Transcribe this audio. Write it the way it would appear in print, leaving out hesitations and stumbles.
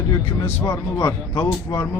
Diyor kümes var mı? Var. Tavuk var mı?